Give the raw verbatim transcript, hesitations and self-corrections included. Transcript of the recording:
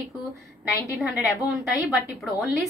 మీకు nineteen hundred above ఉంటాయి. But ఇప్పుడు ఓన్లీ.